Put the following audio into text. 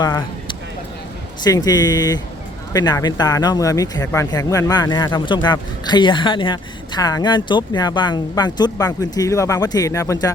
ว่า สิ่งที่เป็นหนาเป็นตาเนาะเมื่อมีแขกบ้านแขกเมืองมานะฮะท่านผู้ชมครับขยะเนี่ยฮะถ้างานจบเนี่ยบางจุดบางพื้นที่หรือว่าบางประเทศนะเพิ่นจะ